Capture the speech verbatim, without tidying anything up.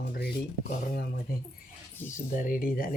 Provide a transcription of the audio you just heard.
Ready कोरोनामध्ये ही सुद्धा ready झाले.